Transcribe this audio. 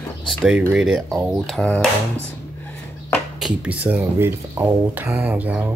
Stay ready at all times. Keep your son ready for all times, y'all.